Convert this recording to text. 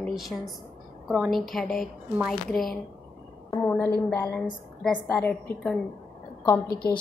Conditions, chronic headache, migraine, hormonal imbalance, respiratory complications.